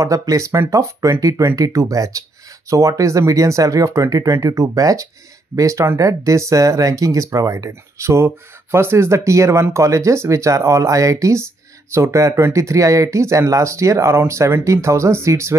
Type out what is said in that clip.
The placement of 2022 batch. So what is the median salary of 2022 batch? Based on that, this ranking is provided. So first is the tier 1 colleges, which are all IITs. So 23 IITs, and last year around 17,000 seats were